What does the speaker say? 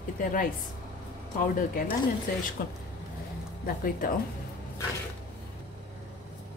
कितें रायस पावडर केला आनी अशें करून दाखयता हांव.